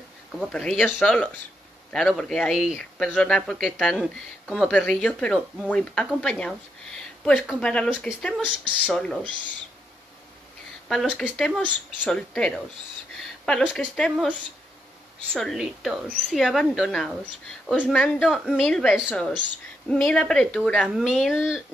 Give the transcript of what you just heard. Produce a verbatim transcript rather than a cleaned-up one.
Como perrillos solos. Claro, porque hay personas porque están como perrillos, pero muy acompañados. Pues para los que estemos solos, para los que estemos solteros, para los que estemos solitos y abandonados, os mando mil besos, mil apreturas, mil.